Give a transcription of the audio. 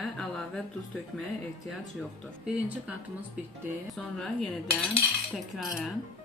Əlavə duz tökməyə ehtiyac yoxdur. Birinci qatımız bitdi. Sonra yenidən təkrarən.